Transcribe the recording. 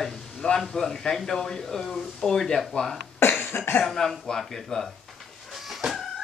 Loan Phượng sánh đôi, ôi đẹp quá, trăm năm quả tuyệt vời.